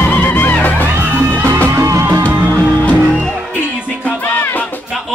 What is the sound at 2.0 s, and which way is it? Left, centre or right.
Music, right.